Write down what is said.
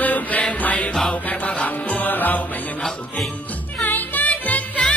เพลงไม่เบาแค่ฝรั่งตัวเราไม่เงียบเหงาสุขจริง ให้การศึกษา